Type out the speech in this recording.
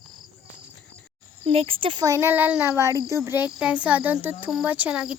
Next ಫೈನಲಲ್ಲಿ ನಾವು ಆಡಿದ್ದು break dance. ಅದಂತೂ ತುಂಬ ಚೆನ್ನಾಗಿತ್ತು.